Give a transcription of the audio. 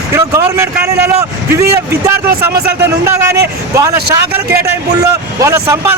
ఈరోజు గవర్నమెంట్ కాలేజీలలో వివిధ విద్యార్థుల సమస్యలతో ఉండగానే వాళ్ళ శాఖల కేటాయింపుల్లో వాళ్ళ సంపాదన.